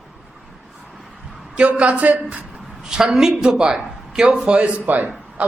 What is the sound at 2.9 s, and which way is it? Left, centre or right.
A man's voice, centre.